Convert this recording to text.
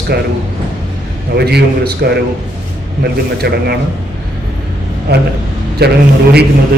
പുരസ്കാരവും നവജീവൻ പുരസ്കാരവും നൽകുന്ന ചടങ്ങാണ്. ആ ചടങ്ങ് നിർവഹിക്കുന്നത്.